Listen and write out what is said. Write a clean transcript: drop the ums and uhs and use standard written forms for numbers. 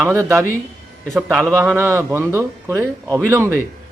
আমাদের দাবি, এসব টালবাহানা বন্ধ করে অবিলম্বে।